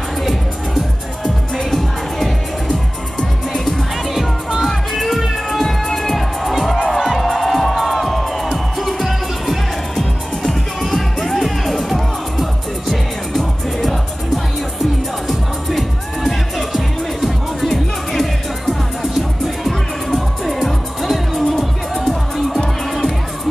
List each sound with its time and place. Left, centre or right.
1.2 s music: centre
4.6 s music: centre
7.3 s music: centre
10.9 s music: centre
19.4 s music: centre
21.9 s music: centre